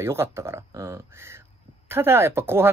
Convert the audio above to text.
良かったから。うん。ただ、やっぱ後半